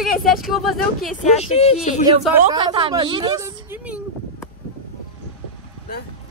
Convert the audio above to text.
Você acha que eu vou fazer o quê? Você acha que eu vou com a Tamires? De mim. Né?